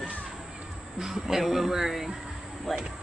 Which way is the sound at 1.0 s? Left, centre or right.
Centre.